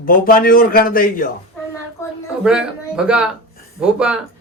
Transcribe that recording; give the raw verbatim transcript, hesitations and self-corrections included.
ભોપાની ઓળખાણ થઈ ગયો. આપણે ભગા ભોપા.